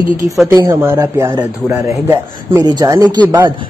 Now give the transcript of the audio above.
की फतेह, हमारा प्यार अधूरा रह गया। मेरे जाने के बाद।